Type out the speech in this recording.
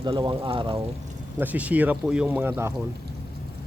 2 araw, nasisira po yung mga dahon.